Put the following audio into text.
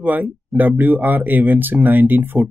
By W.R. Evans in 1940.